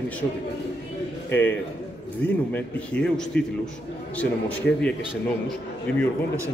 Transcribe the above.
Ανισότητα. Δίνουμε πηχιαίους τίτλους σε νομοσχέδια και σε νόμους, δημιουργώντας